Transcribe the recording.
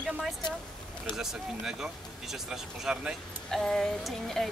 Bürgermeister, Prezesa gminnego Ochotniczej Straży Pożarnej, den